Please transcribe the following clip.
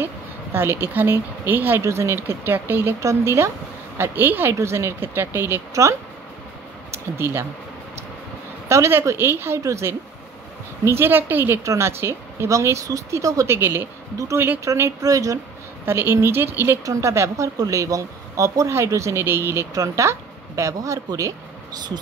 তাহলে এখানে এই হাইড্রোজেনের ক্ষেত্রে একটা ইলেকট্রন দিলাম আর এই হাইড্রোজেনের ক্ষেত্রে একটা ইলেকট্রন দিলাম। তাহলে দেখো, এই হাইড্রোজেন নিজের একটা ইলেকট্রন আছে এবং এই সুস্থিত হতে গেলে দুটো ইলেকট্রনের প্রয়োজন। তাহলে এই নিজের ইলেকট্রনটা ব্যবহার করলো এবং অপর হাইড্রোজেনের এই ইলেকট্রনটা ব্যবহার করে।